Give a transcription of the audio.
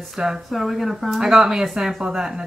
Stuff. So are we gonna prime? I got me a sample of that in a